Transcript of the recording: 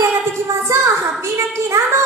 上がっていきましょう。ハッピーラッキーランド。